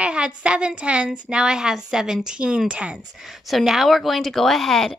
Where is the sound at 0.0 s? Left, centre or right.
Right.